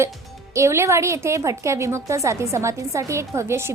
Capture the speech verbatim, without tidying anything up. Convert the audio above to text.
येवलेवाडी येथे भटक्या विमुक्त जाती जमातींसाठी एक भव्य शिबिर.